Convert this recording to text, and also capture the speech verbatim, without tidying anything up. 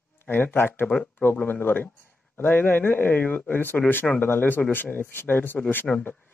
അതിനെ tractable problem എന്ന് പറയും. അതായത് അതിന് ഒരു സൊല്യൂഷൻ ഉണ്ട്, നല്ലൊരു സൊല്യൂഷൻ, എഫിഷ്യന്റ് ആയൊരു സൊല്യൂഷൻ ഉണ്ട്.